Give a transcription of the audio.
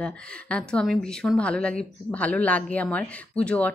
তো আমি ভীষণ ভালো লাগে আমার পুজো।